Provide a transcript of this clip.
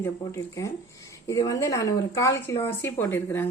இதை போட்டிருக்கேன். இது வந்து நான் ஒரு 1/4 கிலோ அரிசி போட்டிருக்கிறேங்க.